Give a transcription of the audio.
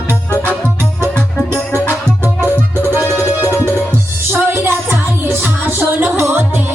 স্বৈরাচারী শাসন হতে।